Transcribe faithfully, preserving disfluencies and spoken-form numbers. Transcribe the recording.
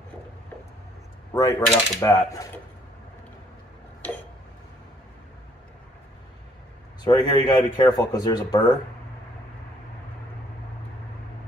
Right, right off the bat. So right here you gotta be careful because there's a burr.